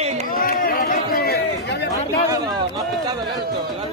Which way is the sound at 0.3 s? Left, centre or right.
Left.